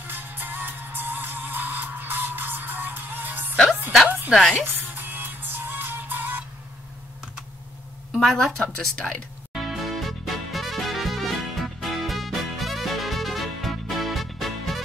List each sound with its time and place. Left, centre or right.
0.0 s music: right
4.3 s speech: centre
4.6 s music: right
8.2 s speech: centre
9.5 s music: centre